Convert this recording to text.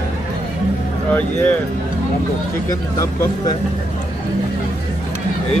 Oh yeah. Chicken, duck.